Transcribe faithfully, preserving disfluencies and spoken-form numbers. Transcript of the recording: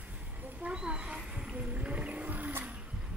我爸爸告诉你。